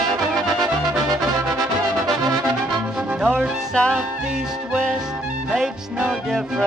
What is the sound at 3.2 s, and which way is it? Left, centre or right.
Music, centre.